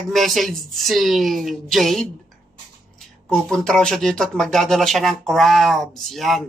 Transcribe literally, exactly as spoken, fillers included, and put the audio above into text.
Nag-message si Jade. Pupunta raw siya dito at magdadala siya ng crabs. Yan.